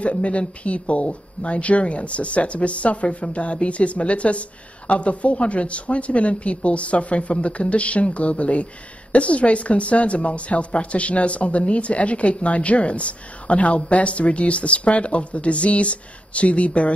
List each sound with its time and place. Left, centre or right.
0.0 s speech: left